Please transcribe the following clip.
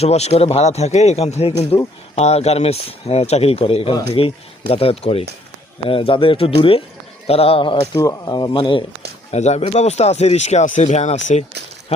বসবাস করে, ভাড়া থাকে, এখান থেকে কিন্তু গার্মেন্টস চাকরি করে, এখান থেকেই যাতায়াত করে। যাদের একটু দূরে তারা একটু মানে যাবে, ব্যবস্থা আছে, রিক্সা আছে, ভ্যান আছে।